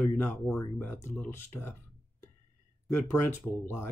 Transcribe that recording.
So you're not worrying about the little stuff. Good principle of life.